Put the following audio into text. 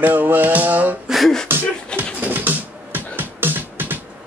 The world.